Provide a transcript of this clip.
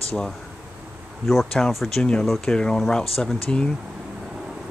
Yorktown, Virginia, located on Route 17.